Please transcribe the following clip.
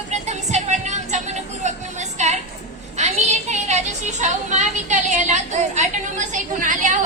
प्रथम सर्वांना आमचा मनपूर्वक नमस्कार. आम्ही येथे राजर्षी शाहू महाविद्यालय लातूर ऑटोनॉमस येथून आले आहोत.